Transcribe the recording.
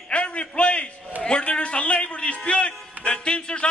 Every place where there is a labor dispute, the Teamsters.